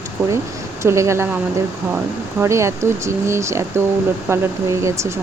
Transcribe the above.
করে চলে গেলাম আমাদের ঘরে এত জিনিস, এত উলট পালট হয়ে গেছে।